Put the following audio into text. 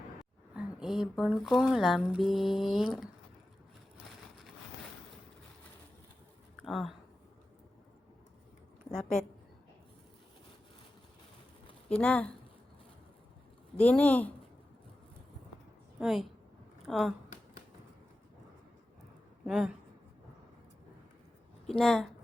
Ang ibon kong lambing. Oh. Lapit. Gina. Dini. Uy. Oh. Na. Gina.